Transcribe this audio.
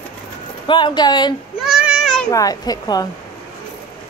Right, I'm going. No! Right, pick one.